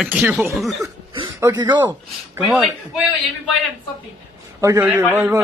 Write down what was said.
Cable. Okay, go. Come on. Wait, wait, wait, let me buy them something. Okay, bye, bye.